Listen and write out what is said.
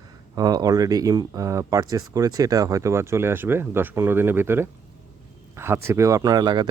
Already purchase করেছি, এটা হয়তোবা চলে আসবে 10-15 দিনের ভিতরে। হাত ছিপেও আপনারা লাগাতে।